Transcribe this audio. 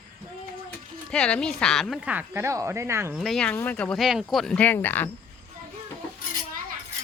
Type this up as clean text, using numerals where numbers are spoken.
แท้แล้วมีสารมันขากกระดอได้นั่งได้ยังมันก็บ่แทงก้นแทงดาก